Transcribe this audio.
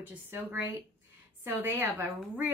Which is so great. So they have a really